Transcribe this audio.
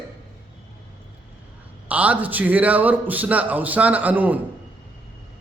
आज चेहऱ्यावर उसना अवसान आणून.